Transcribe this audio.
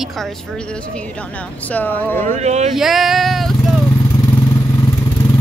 Cars, for those of you who don't know. So, yeah, let's go.